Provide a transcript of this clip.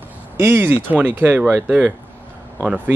Easy 20K right there on a